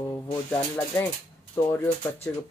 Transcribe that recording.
वो जाने लग गए। तो और उस बच्चे के।